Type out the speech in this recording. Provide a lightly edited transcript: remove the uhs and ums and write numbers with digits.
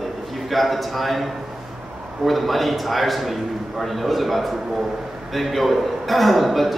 If you've got the time or the money to hire somebody who already knows about Drupal, then go with it. But